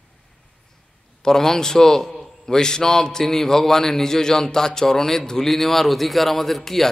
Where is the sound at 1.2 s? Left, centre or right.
Centre.